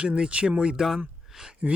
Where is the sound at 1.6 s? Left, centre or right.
Right.